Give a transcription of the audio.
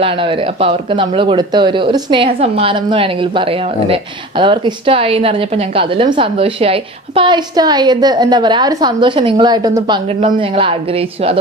അവർ. അപ്പൊ അവർക്ക് നമ്മൾ കൊടുത്ത ഒരു സ്നേഹ സമ്മാനം എന്ന് വേണമെങ്കിൽ പറയാം അതിനെ. അത് അവർക്ക് ഇഷ്ടമായി എന്ന് അറിഞ്ഞപ്പോൾ ഞങ്ങൾക്ക് അതിലും സന്തോഷമായി. അപ്പൊ ആ ഇഷ്ടമായത് എന്താ പറയാ, ആ ഒരു സന്തോഷം നിങ്ങളുമായിട്ടൊന്ന് പങ്കിടണം എന്ന് ഞങ്ങൾ ആഗ്രഹിച്ചു. അത്.